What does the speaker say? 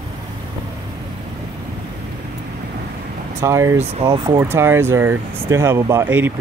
Tires, all four tires are still have about 80%